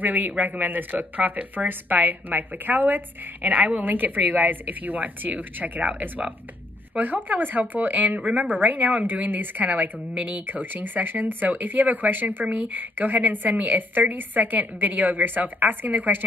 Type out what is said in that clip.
Really recommend this book, Profit First by Mike Michalowicz, and I will link it for you guys if you want to check it out as well. Well, I hope that was helpful. And remember, right now I'm doing these kind of like mini coaching sessions. So if you have a question for me, go ahead and send me a 30-second video of yourself asking the question.